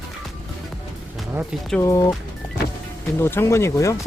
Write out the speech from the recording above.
자, 뒤쪽 윈도우 창문이고요.